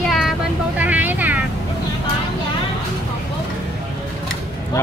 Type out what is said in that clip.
Bên Bô Ta 2 nè.